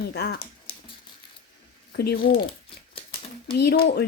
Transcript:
그리고 위로.